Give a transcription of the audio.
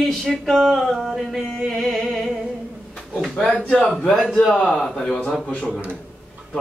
شکار نیں۔ اوہ بہہ جا، بہہ جا، دھالیوال صاحب خوش ہو گئے ہونے۔